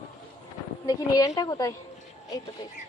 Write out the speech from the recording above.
দেখি নিরেনটা কোথায়? এই তো পেয়েছি।